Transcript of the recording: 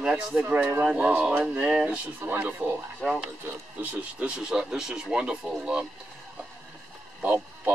That's the gray one. Wow. There's one there. This is wonderful. So this is wonderful.